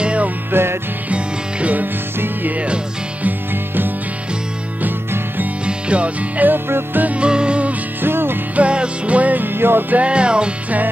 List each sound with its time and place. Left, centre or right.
0.0 s music: right
0.5 s music: right
1.1 s music: right
2.1 s music: right
5.7 s music: right
7.2 s music: centre
8.0 s music: right
8.5 s music: right
9.9 s music: right